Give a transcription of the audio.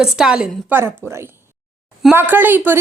ஸ்டாலின் பரப்புரை. மக்களை.